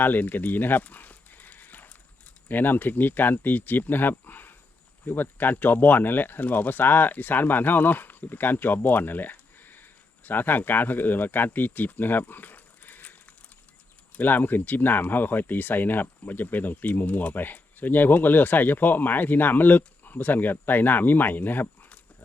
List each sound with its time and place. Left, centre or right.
0.0 s a sound: left
2.5 s speech: left
14.2 s speech: left